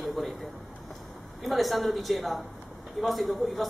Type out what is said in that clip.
Voi volete. Prima Alessandro diceva, i vostri